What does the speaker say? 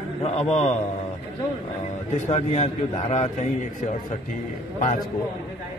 र अब त्यसमाथि यहाँ त्यो धारा चाहिँ 168(5) को।